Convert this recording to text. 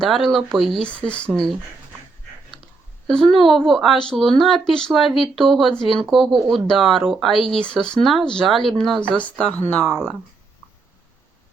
Вдарило по її сосні. Знову аж луна пішла від того дзвінкого удару, а її сосна жалібно застогнала.